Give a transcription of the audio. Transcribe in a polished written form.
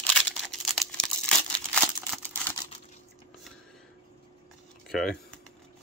Okay.